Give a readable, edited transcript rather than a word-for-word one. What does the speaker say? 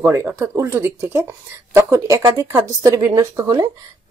করে, অর্থাৎ উল্টো দিক থেকে, তখন একাধিক খাদ্যস্তরে বিন্যস্ত হলে।